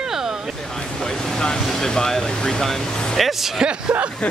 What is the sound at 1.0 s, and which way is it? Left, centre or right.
Speech, centre.